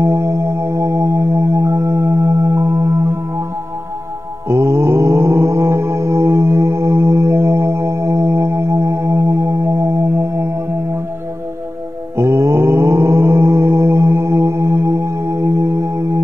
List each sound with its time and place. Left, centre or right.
0.0 s music: right
4.5 s mantra: right
12.2 s mantra: right